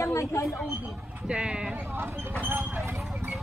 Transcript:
ចឹងឲ្យឃើញល្អទៀត ចា។